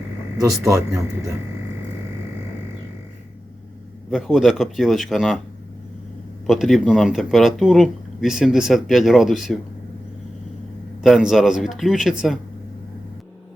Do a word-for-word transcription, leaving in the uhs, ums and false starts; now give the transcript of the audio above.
Достатньо буде. Виходить коптілочка на потрібну нам температуру вісімдесят п'ять градусів. Тен зараз відключиться.